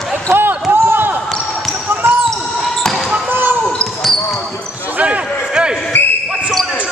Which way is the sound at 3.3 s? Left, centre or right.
Right.